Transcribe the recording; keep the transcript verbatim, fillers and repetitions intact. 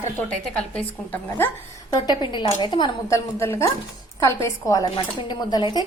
తోటి అయితే కలిపేసుకుంటాం కదా, రొట్టె పిండి లాగా అయితే మనం ముద్దలు ముద్దలుగా కలిపేసుకోవాలన్నమాట. పిండి ముద్దలు అయితే.